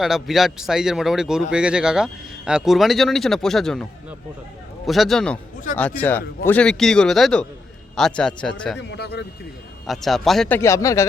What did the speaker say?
একটা বিরাট সাইজের মোটামুটি গরু পেয়ে গেছে কাকা। কুরবানির জন্য নিচ্ছ না পোষার জন্য? পোষার জন্য। আচ্ছা, পোষে বিক্রি করবে তাই তো? আচ্ছা আচ্ছা আচ্ছা আচ্ছা, পাশেরটা কি আপনার কাকা?